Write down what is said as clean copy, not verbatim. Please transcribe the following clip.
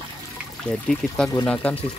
Jadi kita gunakan sistem.